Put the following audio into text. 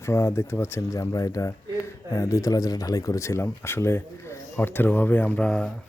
আপনারা দেখতে পাচ্ছেন যে আমরা এটা দুইতলা যেটা ঢালাই করেছিলাম, আসলে অর্থের অভাবে আমরা।